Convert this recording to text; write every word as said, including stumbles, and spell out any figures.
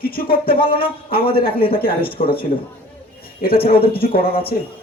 কিছু করতে পারলো না, আমাদের এক নেতাকে অ্যারেস্ট করেছিল। এটা ছাড়া ওদের কিছু করার আছে?